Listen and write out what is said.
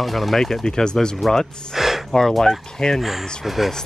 Not going to make it because those ruts are like canyons for this.